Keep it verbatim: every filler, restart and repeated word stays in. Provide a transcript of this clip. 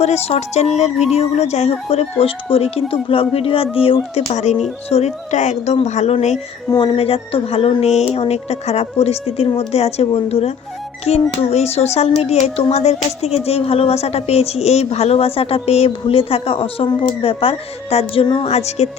করে শর্ট চ্যানেলের ভিডিওগুলো যাই হোক করে পোস্ট করি, কিন্তু ভ্লগ ভিডিও আর দিয়ে উঠতে পারিনি। শরীরটা একদম ভালো নেই, মন মেজাজ তো ভালো নেই, অনেকটা খারাপ পরিস্থিতির মধ্যে আছে বন্ধুরা। কিন্তু এই সোশ্যাল মিডিয়ায় তোমাদের কাছ থেকে যেই ভালোবাসাটা পেয়েছি, এই ভালোবাসাটা পেয়ে ভুলে থাকা অসম্ভব ব্যাপার। তার জন্য আজকে।